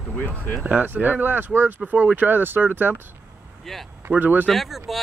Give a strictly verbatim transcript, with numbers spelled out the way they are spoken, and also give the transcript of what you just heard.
The wheel, see it? Uh, so any last words before we try this third attempt? Yeah. Words of wisdom? Never buy.